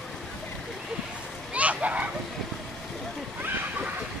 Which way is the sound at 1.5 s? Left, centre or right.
Right.